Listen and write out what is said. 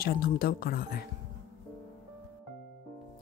عندهم ذوق رائع.